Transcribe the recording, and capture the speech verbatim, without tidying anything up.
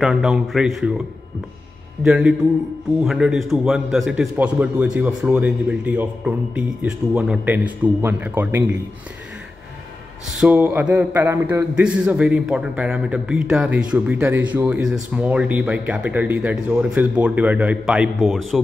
Turn down ratio, generally two, two hundred is to one. Thus it is possible to achieve a flow rangeability of twenty is to one or ten is to one accordingly. So other parameter, this is a very important parameter, beta ratio. Beta ratio is a small d by capital D, that is orifice bore divided by pipe bore. So